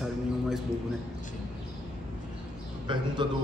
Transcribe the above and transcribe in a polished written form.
Nenhum mais bobo, né? Sim. Pergunta do